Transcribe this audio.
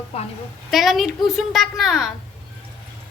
पाणी बघ. त्याला नीट पुसून टाक ना.